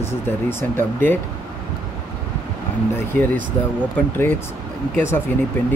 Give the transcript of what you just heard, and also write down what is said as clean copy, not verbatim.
This is the recent update, and here is the open trades. In case of any pending